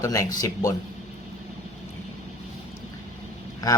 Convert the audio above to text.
ตำแหน่ง 10 บน